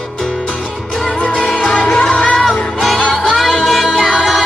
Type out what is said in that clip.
It's good to be on your own when you finally can count on.